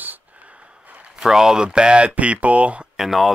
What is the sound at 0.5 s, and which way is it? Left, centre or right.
Snort, right.